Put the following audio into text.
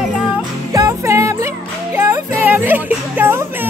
Go family, go family, go family.